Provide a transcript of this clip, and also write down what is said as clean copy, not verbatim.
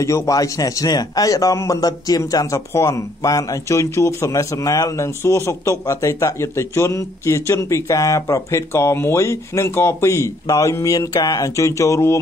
យោបាយឈ្នះឈ្នះ។ ឯកឧត្តមបណ្ឌិតជាមច័ន្ទសុភ័ណ្ឌបានអញ្ជើញជួបសំណេះសំណាលនិងសួរសុខទុក្ខអតីតយុទ្ធជនជាជនពិការប្រភេទក1និងក2 ដោយមានការអញ្ជើញចូលរួម។